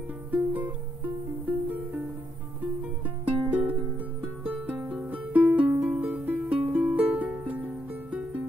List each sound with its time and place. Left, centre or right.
0.3 s music: right
3.4 s music: right